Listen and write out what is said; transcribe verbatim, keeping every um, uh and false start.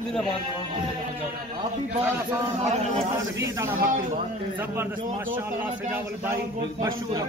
आप भी बात। जबरदस्त माशाअल्लाह सजावल भाई मशहूर।